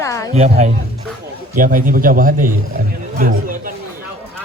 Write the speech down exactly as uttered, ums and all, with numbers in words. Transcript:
เหลือไผ เหลือไผที่พระเจ้าว่าให้ได้อันดู